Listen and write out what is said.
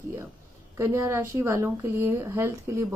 किया। कन्या राशि वालों के लिए हेल्थ के लिए।